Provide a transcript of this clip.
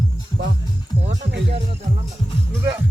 Photo.